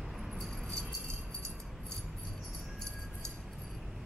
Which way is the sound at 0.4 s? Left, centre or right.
Centre.